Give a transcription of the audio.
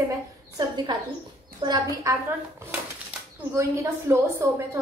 मैं सब दिखाती हूँ, पर अभी I am not going in a flow, so मैं।